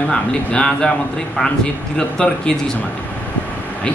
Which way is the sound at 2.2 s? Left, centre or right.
Centre.